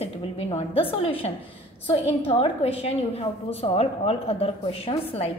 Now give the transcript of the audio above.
It will be not the solution. So in third question you have to solve all other questions like.